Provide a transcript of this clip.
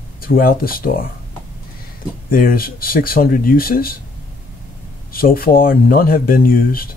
throughout the store. There's 600 uses. So far, none have been used.